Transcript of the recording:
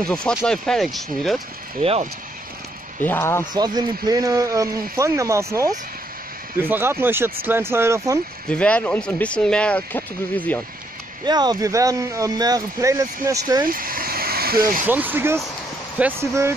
Sofort neue Pläne geschmiedet. Ja. Ja. Und zwar sehen die Pläne folgendermaßen aus. Wir verraten euch jetzt einen kleinen Teil davon. Wir werden uns ein bisschen mehr kategorisieren. Ja, wir werden mehrere Playlisten erstellen für Sonstiges, Festivals.